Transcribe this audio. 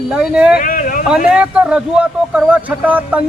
લઈને અનેક રજૂઆતો કરવા છતાં.